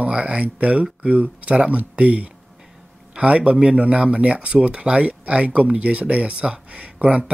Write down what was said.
ឲ្យឯងទៅគឺសារមន្ទីរហើយបើមាននរណាម្នាក់សួរថ្លៃឯងកុំនិយាយស្ដីឲ្យសោះគ្រាន់។